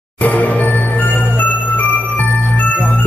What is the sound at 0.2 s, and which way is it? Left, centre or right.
Music, left.